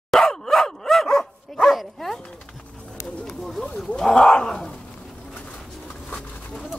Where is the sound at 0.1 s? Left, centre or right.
Centre.